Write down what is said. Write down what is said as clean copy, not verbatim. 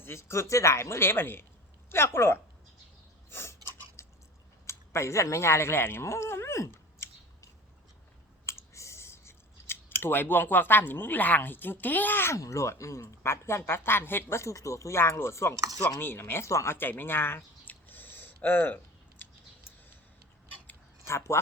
สิคิดเสียดายมึงเด้บัดนี้ เชื่อกูโลด ไปเฮือนแม่ย่าแรกๆ นี่ มึง ถ้วยบ่วงครัวชามนี่มึงล้างให้เกลี้ยงๆ โลด ปัดเฮือนปัดซานเฮ็ดเบิดสู่ตัวสู่อย่างโลด ช่วงนี้นะแหม ช่วงเอาใจแม่ย่า เออ ถ้าผัว